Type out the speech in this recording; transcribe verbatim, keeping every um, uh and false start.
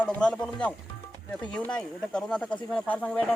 डोंगराला बोलून जाऊ, आता येऊ नाही इथं करोना तर कशी फार सांग बेटा.